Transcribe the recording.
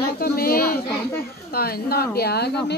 Koj me, noj diam koj me.